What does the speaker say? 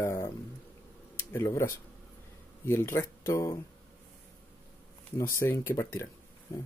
En los brazos. Y el resto no sé en qué partirán.